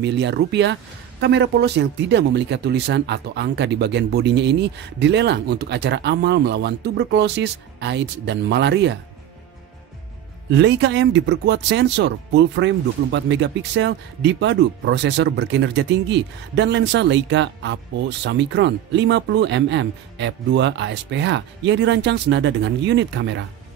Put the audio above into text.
Miliar rupiah, kamera polos yang tidak memiliki tulisan atau angka di bagian bodinya ini dilelang untuk acara amal melawan tuberkulosis, AIDS, dan malaria. Leica M diperkuat sensor full frame 24 megapiksel dipadu prosesor berkinerja tinggi dan lensa Leica Apo Summicron 50 mm f2 ASPH yang dirancang senada dengan unit kamera.